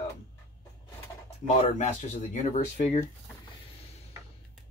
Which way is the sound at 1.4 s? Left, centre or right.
Left.